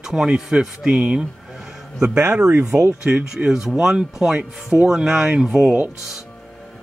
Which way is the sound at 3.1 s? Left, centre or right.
Right.